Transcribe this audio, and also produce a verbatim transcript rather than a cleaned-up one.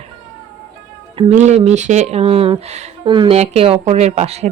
মিলেমিশে একে অপরের পাশে।